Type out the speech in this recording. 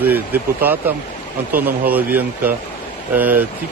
З депутатом Антоном Головенко. Ті